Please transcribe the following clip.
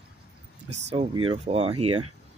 It's so beautiful out here.